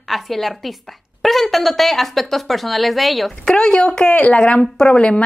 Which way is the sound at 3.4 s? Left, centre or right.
Centre.